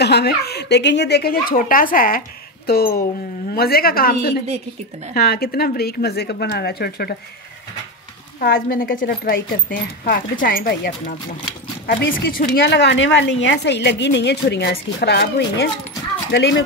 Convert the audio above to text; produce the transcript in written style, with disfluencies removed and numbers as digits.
काम है, लेकिन ये देखें, ये छोटा सा है तो मज़े का काम तो नहीं। देखे कितना। हाँ, कितना बारीक मज़े का बना रहा है, छोटा छोटा। आज मैंने कहा चलो ट्राई करते हैं। हाथ बचाएं भाई अपना अपना। अभी इसकी छुरियां लगाने वाली हैं, सही लगी नहीं है छुरियां इसकी, ख़राब हुई हैं गली में।